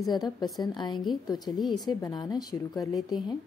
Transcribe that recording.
ज़्यादा पसंद आएंगे। तो चलिए इसे बनाना शुरू कर लेते हैं।